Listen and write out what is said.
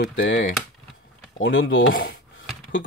때 어느 정도.